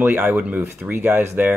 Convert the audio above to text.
I would move 3 guys there.